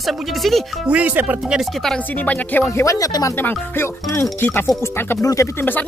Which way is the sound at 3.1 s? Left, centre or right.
Left.